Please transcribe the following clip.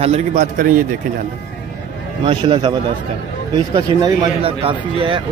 झालर की बात करें, ये देखें झालर माशाल्लाह ज़बरदस्त है। तो इसका सीना भी माशाल्लाह काफ़ी है।